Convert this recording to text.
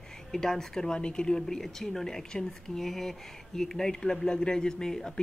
ये डांस करवाने के लिए और बड़ी अच्छी इन्होंने एक्शंस किए हैं। ये एक नाइट क्लब लग रहा है जिसमें।